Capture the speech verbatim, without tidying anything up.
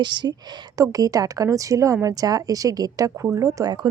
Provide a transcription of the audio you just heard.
এসেছি। তো গেট আটকানো ছিল, আমার যা এসে গেটটা খুললো। তো এখন।